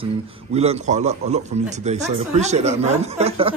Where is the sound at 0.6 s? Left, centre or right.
Right.